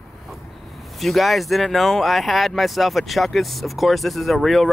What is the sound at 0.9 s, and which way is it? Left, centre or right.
Speech, centre.